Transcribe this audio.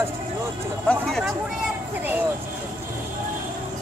হচ্ছে না। ঘুরে যাচ্ছে রে।